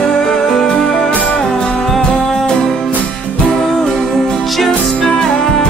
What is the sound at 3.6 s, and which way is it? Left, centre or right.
Music, centre.